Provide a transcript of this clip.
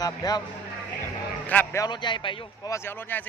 ครับ เดี๋ยว ครับ เดี๋ยวเอารถใหญ่ไปอยู่ เพราะว่าสิเอารถใหญ่